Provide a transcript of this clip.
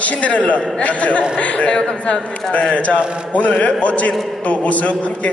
신데렐라 같아요. 네. 아유, 감사합니다. 네, 자, 오늘 멋진 또 모습 함께.